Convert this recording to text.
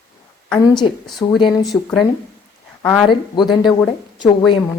5-ൽ സൂര്യനും ശുക്രനും, 6-ൽ ബുധന്റെ കൂടെ ചൊവ്വയുമുണ്ട്.